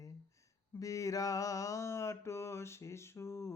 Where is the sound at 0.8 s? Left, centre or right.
Left.